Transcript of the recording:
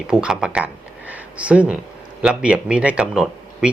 ผู้ค้ำประกัน ซึ่งระเบียบมิได้กำหนดวิ